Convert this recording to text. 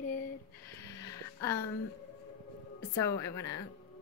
So I want to